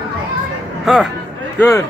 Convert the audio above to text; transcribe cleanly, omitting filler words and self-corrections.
Huh. Good.